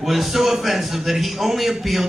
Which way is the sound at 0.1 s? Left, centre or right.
Centre.